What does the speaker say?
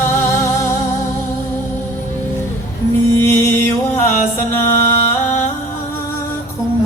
มีวาสนา คง